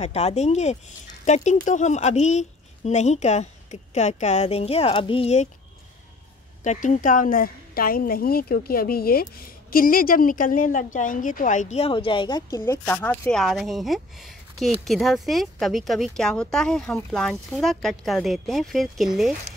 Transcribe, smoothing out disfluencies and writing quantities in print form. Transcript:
हटा देंगे। कटिंग तो हम अभी नहीं करेंगे, अभी ये कटिंग का टाइम नहीं है, क्योंकि अभी ये किल्ले जब निकलने लग जाएंगे तो आइडिया हो जाएगा किल्ले कहाँ से आ रहे हैं, कि किधर से। कभी कभी क्या होता है, हम प्लांट पूरा कट कर देते हैं, फिर किल्ले।